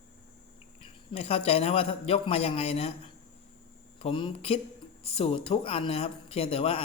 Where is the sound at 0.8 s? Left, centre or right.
Left.